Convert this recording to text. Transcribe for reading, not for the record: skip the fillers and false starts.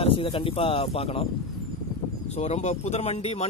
இதை கண்டிப்பாக பார்க்கணும். ஸோ ரொம்ப புதர் மண்டி மண்.